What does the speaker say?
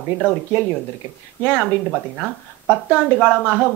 அப்படின்ற ஒரு கேள்வி வந்திருக்கு. ஏன் அப்படின்ட்டு பார்த்தீங்கன்னா, 10 ஆண்டு காலமாக